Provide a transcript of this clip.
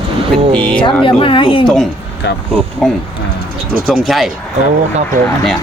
เป็นตี สามเหลี่ยมมหาเฮง รูปธง ครับ รูปธง รูปธงชัย โอ้ครับผม เนี่ย